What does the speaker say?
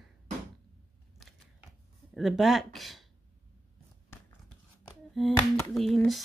The back and the inside.